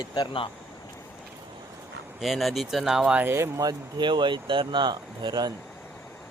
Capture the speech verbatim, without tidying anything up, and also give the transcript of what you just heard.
वैतरणा. हे नदीचं नाव आहे मध्य वैतरणा धरण.